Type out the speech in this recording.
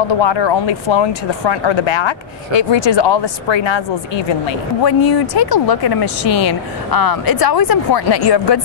The water only flowing to the front or the back. Sure. It reaches all the spray nozzles evenly. When you take a look at a machine, it's always important that you have good